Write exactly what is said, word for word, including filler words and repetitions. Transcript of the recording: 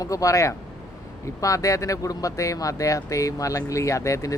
നമുക്ക് പറയാം. ഇപ്പം അദ്ദേഹത്തിന്റെ കുടുംബത്തെയും അദ്ദേഹത്തെയും അല്ലെങ്കിൽ ഈ അദ്ദേഹത്തിന്റെ.